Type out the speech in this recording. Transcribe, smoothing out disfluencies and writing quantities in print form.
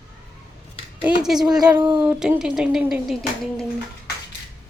এই যে ঝুলঝাড়ু, টিং টিং টিং টিং টিং টিং টিং টিং টিং।